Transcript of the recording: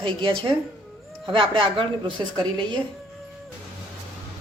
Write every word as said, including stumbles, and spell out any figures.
થઈ ગયા છે. હવે આપણે આગળની પ્રોસેસ કરી લઈએ.